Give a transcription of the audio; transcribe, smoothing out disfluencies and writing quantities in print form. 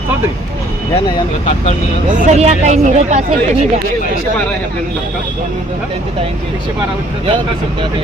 Sir, या काही निरोप असेल तुम्ही द्या. 112 आहे आपल्याला तात्काळ. 112.